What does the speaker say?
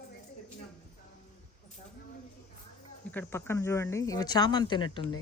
ఇక్కడ పక్కన చూడండి, ఇవి చామంతి నట్టుంది.